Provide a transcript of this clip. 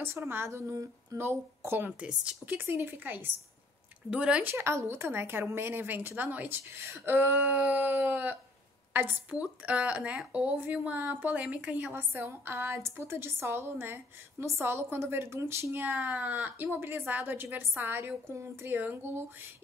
Transformado num no contest. O que que significa isso? Durante a luta, né, que era o main event da noite, a disputa, né, houve uma polêmica em relação à disputa de solo, né, no solo, quando o Werdum tinha imobilizado o adversário com um triângulo.